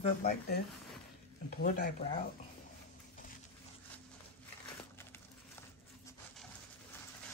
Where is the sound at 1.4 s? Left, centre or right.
Left.